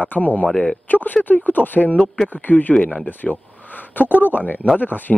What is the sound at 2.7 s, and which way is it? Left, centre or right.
Speech, left.